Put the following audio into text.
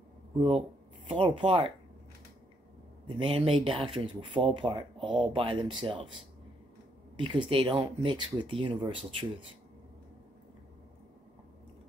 Will fall apart. The man-made doctrines will fall apart all by themselves because they don't mix with the universal truths.